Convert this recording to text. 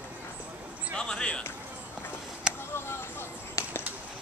Vamos arriba.